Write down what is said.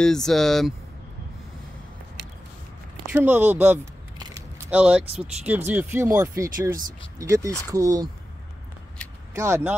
Is trim level above LX, which gives you a few more features. You get these cool, God, not